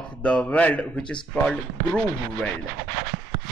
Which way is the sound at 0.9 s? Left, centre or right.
Centre.